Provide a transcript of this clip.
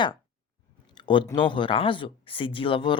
Одного разу сиділа ворона.